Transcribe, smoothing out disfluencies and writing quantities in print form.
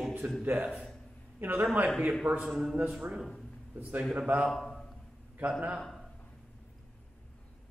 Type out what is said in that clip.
To death. You know, there might be a person in this room that's thinking about cutting out.